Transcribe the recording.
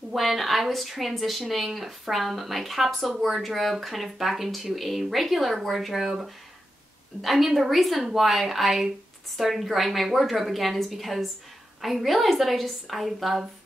When I was transitioning from my capsule wardrobe kind of back into a regular wardrobe, I mean, the reason why I started growing my wardrobe again is because I realized that I love